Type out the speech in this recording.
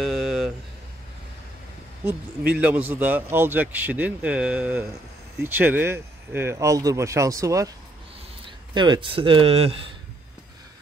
Bu villamızı da alacak kişinin içeri aldırma şansı var. Evet.